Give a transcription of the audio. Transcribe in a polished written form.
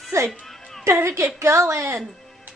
I better get going.